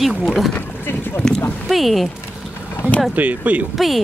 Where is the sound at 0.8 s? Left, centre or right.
Left.